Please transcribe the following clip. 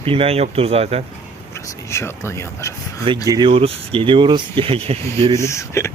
Bilmeyen yoktur zaten. Burası inşaatın yan tarafı. Ve geliyoruz, geliyoruz, gerilim.